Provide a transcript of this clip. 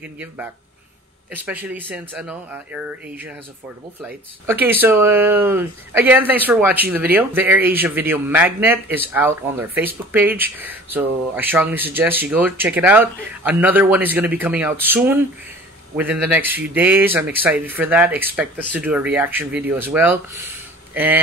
Can give back. Especially since AirAsia has affordable flights. Okay, so again, thanks for watching the video. The AirAsia Video Magnet is out on their Facebook page, so I strongly suggest you go check it out. Another one is going to be coming out soon, within the next few days. I'm excited for that. Expect us to do a reaction video as well. And